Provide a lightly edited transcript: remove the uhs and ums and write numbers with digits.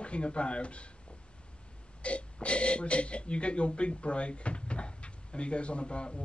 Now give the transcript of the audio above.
Talking about, what is it? You get your big break, and he goes on about.